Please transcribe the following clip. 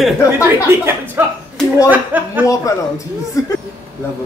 He want more penalties. Level.